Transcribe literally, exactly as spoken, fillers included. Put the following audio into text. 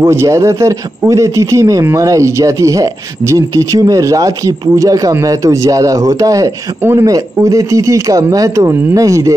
वो ज्यादातर उदय तिथि में मनाई जाती है। जिन तिथियों में रात की पूजा का महत्व ज्यादा होता है उनमें उदय तिथि का महत्व नहीं दे।